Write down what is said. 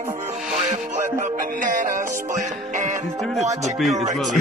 Grip, let the banana split and He's doing it to the beat as well.